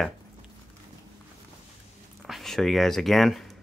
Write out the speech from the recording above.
Show you guys again.